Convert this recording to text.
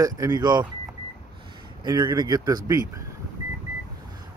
And you go, and you're gonna get this beep.